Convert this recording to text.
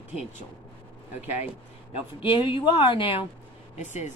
Potential. Okay? Don't forget who you are now. It says,